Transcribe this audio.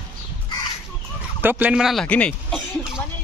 तो प्लान बना ला कि नहीं?